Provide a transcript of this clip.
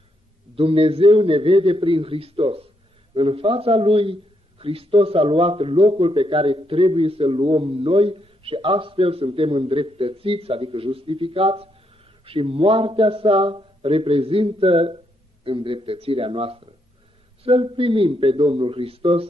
Dumnezeu ne vede prin Hristos. În fața Lui, Hristos a luat locul pe care trebuie să-l luăm noi și astfel suntem îndreptățiți, adică justificați, și moartea sa reprezintă îndreptățirea noastră. Să-L primim pe Domnul Hristos.